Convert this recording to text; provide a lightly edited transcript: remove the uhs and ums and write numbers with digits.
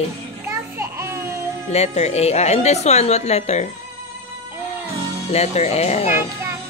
Letter A. And this one, what letter? L. Letter L.